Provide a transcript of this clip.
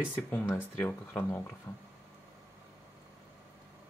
Секундная стрелка хронографа.